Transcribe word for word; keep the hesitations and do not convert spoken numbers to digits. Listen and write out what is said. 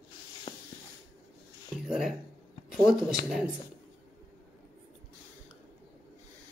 இதுவரை fourth question answer.